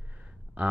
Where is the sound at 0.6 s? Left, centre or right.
Right.